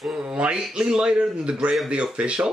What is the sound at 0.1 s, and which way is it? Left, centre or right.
Speech, right.